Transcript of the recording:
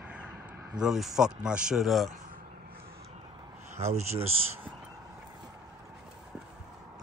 Really fucked my shit up. I was just